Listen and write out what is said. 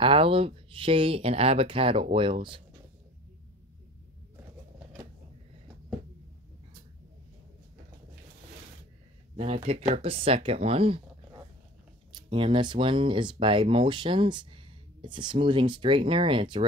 Olive, shea, and avocado oils. Then I picked her up a second one. And this one is by Motionz. It's a smoothing straightener, and it's